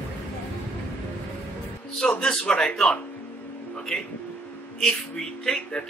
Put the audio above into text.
So this is what I thought. Okay, if we take the